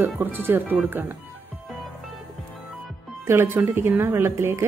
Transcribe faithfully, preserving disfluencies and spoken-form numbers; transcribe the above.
കുറച്ച് ചേർത്ത് കൊടുക്കുകയാണ്. തിളച്ചുകൊണ്ടിരിക്കുന്ന വെള്ളത്തിലേക്ക്.